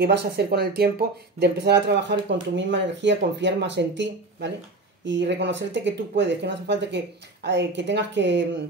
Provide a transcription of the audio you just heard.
Vas a hacer con el tiempo de empezar a trabajar con tu misma energía, confiar más en ti, ¿vale? Y reconocerte que tú puedes, que no hace falta que tengas que